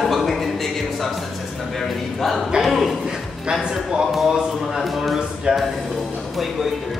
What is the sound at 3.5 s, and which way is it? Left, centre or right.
Speech, right.